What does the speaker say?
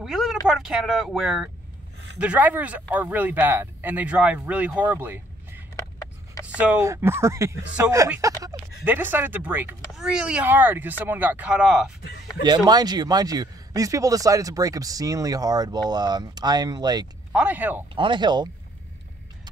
We live in a part of Canada where the drivers are really bad and they drive really horribly. So they decided to brake really hard because someone got cut off. Yeah, mind you, these people decided to brake obscenely hard while I'm like on a hill. On a hill.